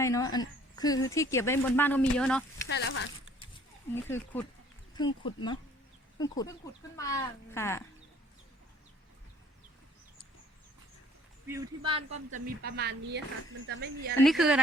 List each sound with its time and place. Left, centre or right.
0.0 s speech: centre
2.6 s speech: left
3.9 s speech: centre
11.4 s speech: centre; by 14.2 s right
14.2 s speech: centre